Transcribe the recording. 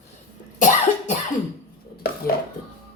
ഒതുക്കിയെടുത്ത്.